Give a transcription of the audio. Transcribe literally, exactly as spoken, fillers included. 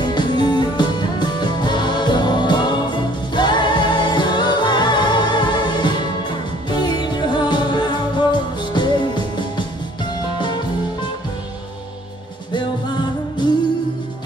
Please, I don't want to fade away. Leave your heart, I won't stay. Bell bottom blues.